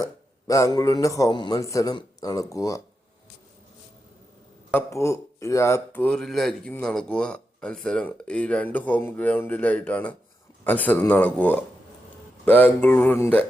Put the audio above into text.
ബാംഗ്ലൂരിന്റെ home മത്സരം നടക്കുക. റായ്പൂരിലായിരിക്കും നടക്കുക മത്സരം. ഈ രണ്ട് ഹോം ഗ്രൗണ്ടിലായിട്ടാണ് മത്സരം നടക്കുക ബാംഗ്ലൂരിന്റെ.